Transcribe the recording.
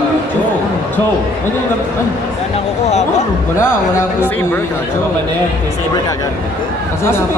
Joe. Joe. Ano yung Wala po. Saber ka. Joe. Baner. Saber kagad. Kasi.